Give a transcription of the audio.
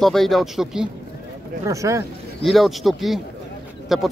Ile od sztuki? Proszę? Ile od sztuki? Te.